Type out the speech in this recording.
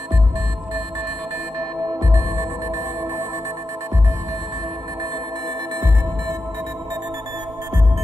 (no speech)